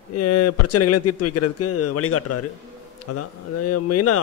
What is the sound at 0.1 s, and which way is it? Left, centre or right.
A man's voice, left.